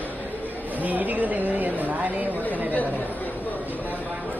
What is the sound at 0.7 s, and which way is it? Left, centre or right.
Speech, right.